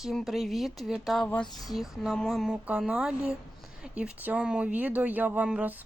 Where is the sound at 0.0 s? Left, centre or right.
Centre.